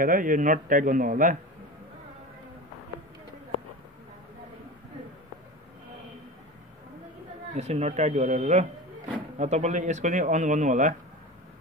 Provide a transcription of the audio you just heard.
Yo not tight गर्नु होला। यसरी not tight गरेर तपाईँले यसको नै अन गर्नु होला।